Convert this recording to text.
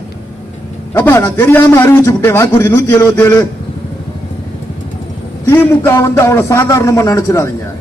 அப்பா நான் தெரியாம அறிவிச்சு விட்டேன் வாக்குறுதி 177. திமுக வந்து அவ்வளவு சாதாரணமா நினைச்சிடாதீங்க.